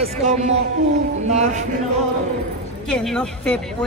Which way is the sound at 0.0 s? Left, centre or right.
Right.